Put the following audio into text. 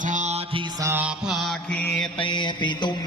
ชาทิสาภาเค เตปิ ตุม